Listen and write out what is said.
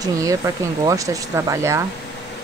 Dinheiro para quem gosta de trabalhar.